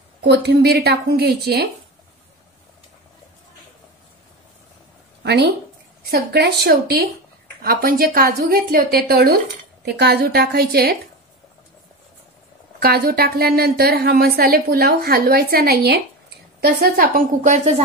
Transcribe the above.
कोथिंबीर टाकून घ्यायची आहे आणि सगळ्यात शेवटी आपण जे काजू घेतले होते तळून ते काजू टाकायचे आहेत. काजू टाकल्यानंतर हा मसाले पुलाव हलवायचा नाहीये, तसंच आपण कुकरचं.